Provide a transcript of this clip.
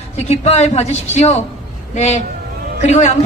제 깃발 봐주십시오. 네. 그리고.